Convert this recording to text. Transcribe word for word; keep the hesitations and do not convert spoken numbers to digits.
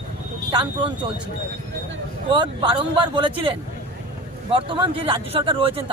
টানপোড়েন চলছিল। কোর্ট বারংবার বলেছিলেন, বর্তমান যে রাজ্য সরকার রয়েছেন।